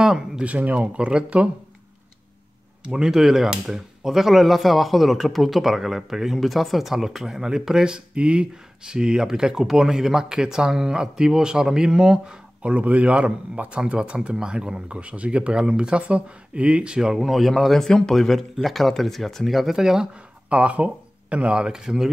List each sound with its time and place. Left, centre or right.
0.4 s speech: right
2.8 s speech: right
3.1 s speech: centre
12.6 s a man's voice: right
16.0 s speech: right
17.1 s speech: centre
17.8 s speech: centre
18.1 s speech: centre
20.4 s speech: right; by 22.1 s centre